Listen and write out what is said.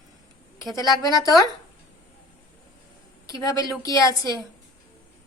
খেতে লাগবে না তোর? কিভাবে লুকিয়ে আছে।